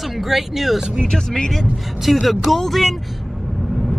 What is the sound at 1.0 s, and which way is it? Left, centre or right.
Speech, centre.